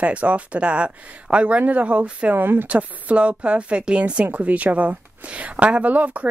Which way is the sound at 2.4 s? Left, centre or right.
Right.